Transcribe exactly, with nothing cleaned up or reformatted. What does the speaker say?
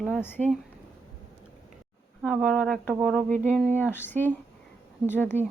আছি। আবার আর একটা বড় ভিডিও নিয়ে আসছি। যদি।